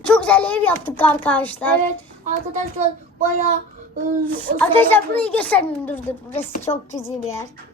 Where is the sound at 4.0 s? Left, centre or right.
Right.